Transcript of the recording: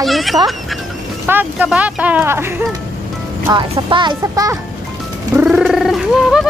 Tayo sa pagkabata. Ah, isa pa, isa pa. Brrrr.